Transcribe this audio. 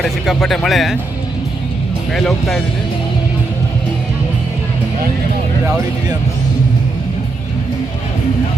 ಸಿಕ್ಕಾಪಟ್ಟೆ ಮಳೆ. ಮೇಲೆ ಹೋಗ್ತಾ ಇದ್ದೀನಿ, ಯಾವ ರೀತಿ ಇದೆ ಅಂತ.